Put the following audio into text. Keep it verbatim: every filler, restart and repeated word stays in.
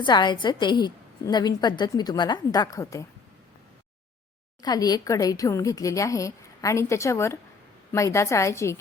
चाळायचं तेही नवीन पद्धत मी तुम्हाला दाखवते. खाली एक कढई ठेवून घेतलेली आहे आणि त्याच्यावर मैदा चाळायची.